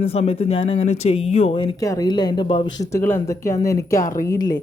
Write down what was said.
സമയത്ത് ഞാനങ്ങനെ ചെയ്യുമോ എനിക്കറിയില്ല. അതിന്റെ ഭവിഷ്യത്തുകൾ എന്തൊക്കെയാണെന്ന് എനിക്കറിയില്ലേ.